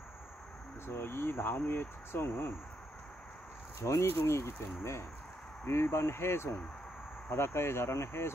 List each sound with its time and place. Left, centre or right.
0.8 s speech: left
3.8 s speech: left
4.2 s speech: left